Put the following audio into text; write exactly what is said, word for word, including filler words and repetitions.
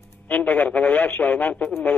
In dhagarqabayaashii ay maanta u.